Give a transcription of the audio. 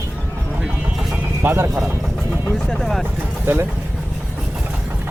বাজার খারাপ। বুঝতে তো পারছি। তাহলে।